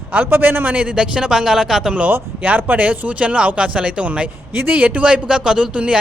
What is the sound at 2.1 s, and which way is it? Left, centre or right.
Speech, right.